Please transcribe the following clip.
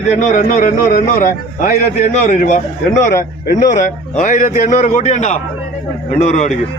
800 800 800 800 1800 രൂപ. 800 800 1800 കൂട്ടിയണ്ട. 800 രൂപ അടിക്കും.